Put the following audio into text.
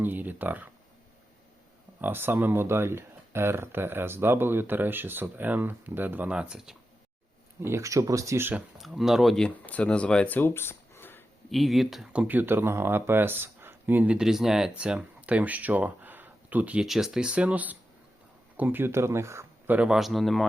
Ірітар. А саме модель RTSW-600N D12. Якщо простіше, в народі це називається UPS. І від комп'ютерного АПС він відрізняється тим, що тут є чистий синус, комп'ютерних переважно немає.